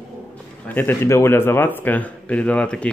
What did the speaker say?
Это тебе Оля Завадская передала такие.